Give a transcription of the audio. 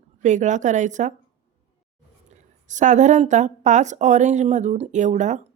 वेगळा करायचा. साधारणतः 5 ऑरेंजमधून एवढा.